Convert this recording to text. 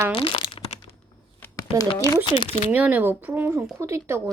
근데 띠부실 뒷면에 뭐 프로모션 코드 있다고.